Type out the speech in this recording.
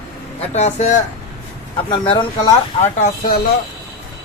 এটা আছে আপনার মেরুন কালার, আর একটা আছে হলো।